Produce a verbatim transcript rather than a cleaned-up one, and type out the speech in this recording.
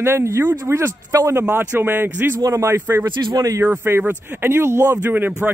And then you, we just fell into Macho Man because he's one of my favorites. He's one of your favorites, and you love doing impressions.